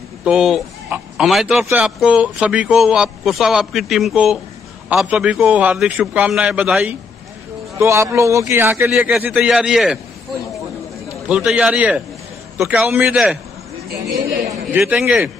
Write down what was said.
तो हमारी तरफ से आपको सभी को, आपको सब, आपकी टीम को, आप सभी को हार्दिक शुभकामनाएं, बधाई। तो आप लोगों की यहाँ के लिए कैसी तैयारी है? फुल तैयारी है। तो क्या उम्मीद है, जीतेंगे?